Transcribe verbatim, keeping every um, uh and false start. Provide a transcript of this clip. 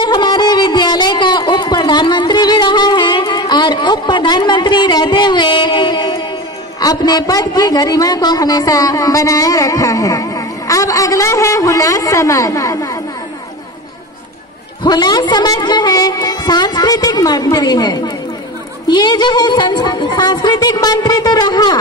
हमारे विद्यालय का उप प्रधानमंत्री भी रहा है और उप प्रधानमंत्री रहते हुए अपने पद की गरिमा को हमेशा बनाए रखा है। अब अगला है हुलास समर। हुलास समर जो है सांस्कृतिक मंत्री है। ये जो है सांस्कृतिक मंत्री तो रहा।